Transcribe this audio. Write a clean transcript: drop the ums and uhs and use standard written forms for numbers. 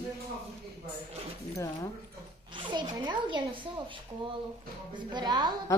Да. Цей пенал я носила в школу, збирала.